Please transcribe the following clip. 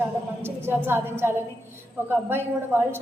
చాలా మంచి విజయాలు సాధించాలని, ఒక అబ్బాయి కూడా వరల్డ్.